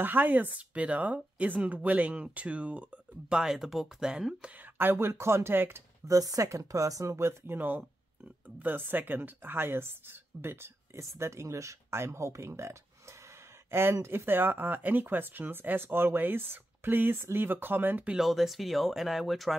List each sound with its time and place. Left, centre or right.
0.0 s speech: right
3.3 s speech: centre
4.7 s speech: right
6.0 s speech: right
7.5 s a woman's voice: right
18.1 s speech: centre